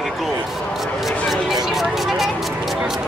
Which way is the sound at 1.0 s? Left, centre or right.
Centre.